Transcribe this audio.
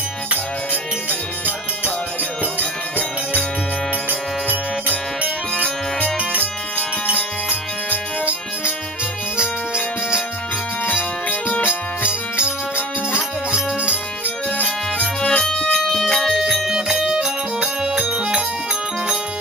साह्रै विपद पर्यो मलाई।